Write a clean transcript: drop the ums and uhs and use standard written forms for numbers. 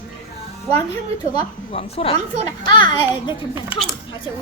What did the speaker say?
왕 해물초밥? 왕소라. 왕소라. 아, 네, 잠깐 처음 다시.